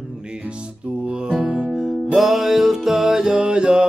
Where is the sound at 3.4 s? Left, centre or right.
Right.